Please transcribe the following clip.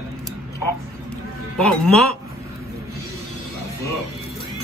あ、うまっ。